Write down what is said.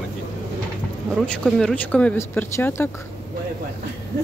Ручками, ручками, без перчаток.